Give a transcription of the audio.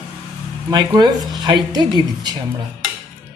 Microwave হাইতে দিয়ে দিচ্ছি আমরা।